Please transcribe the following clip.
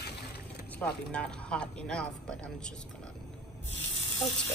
It's probably not hot enough, but I'm just gonna.